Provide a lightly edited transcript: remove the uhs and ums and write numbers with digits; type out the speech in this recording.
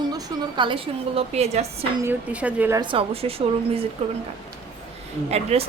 সুন্দর সুন্দর কালেকশনগুলো পেয়ে যাচ্ছেন নিউ তিশা জুয়েলার্স। অবশ্যই শোরুম ভিজিট করবেন। অ্যাড্রেস।